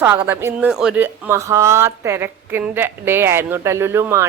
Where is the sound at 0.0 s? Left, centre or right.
Centre.